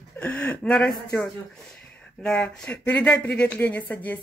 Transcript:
Нарастет. Да. Передай привет Лене с Одессы.